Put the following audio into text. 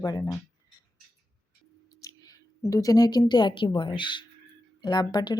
পারে না। দুজনের কিন্তু একই বয়স। লাভবার্ডের।